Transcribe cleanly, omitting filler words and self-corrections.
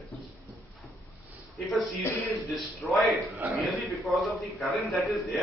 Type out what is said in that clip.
If a CD is destroyed merely because of the current that is there.